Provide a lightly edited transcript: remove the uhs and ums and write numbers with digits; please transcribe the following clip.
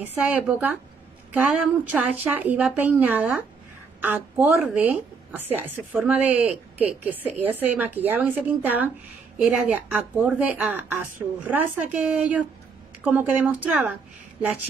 Esa época, cada muchacha iba peinada acorde, o sea, su forma de que ellas se maquillaban y se pintaban, era de acorde a su raza que ellos como que demostraban. Las